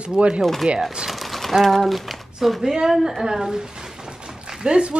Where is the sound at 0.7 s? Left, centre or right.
Right.